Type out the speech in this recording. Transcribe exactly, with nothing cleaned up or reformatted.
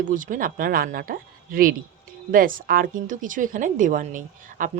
বুঝবেন আপনার রান্নাটা রেডি। ব্যাস, আর কিন্তু কিছু এখানে দেওয়ার নেই। আপনার।